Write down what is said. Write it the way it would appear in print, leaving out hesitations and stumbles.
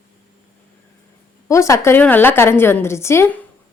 இப்போது சர்க்கரையும் நல்லா கரைஞ்சி வந்துருச்சு.